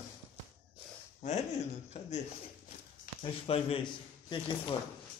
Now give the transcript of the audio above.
Não é, Nino? Cadê? Deixa o pai ver isso. O que que foi?